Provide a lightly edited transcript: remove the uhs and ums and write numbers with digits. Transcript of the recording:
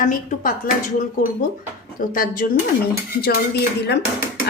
আমি একটু পাতলা ঝোল করব, তো তার জন্য আমি জল দিয়ে দিলাম।